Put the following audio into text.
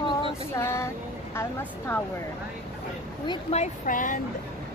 Sa Almas Tower with my friend.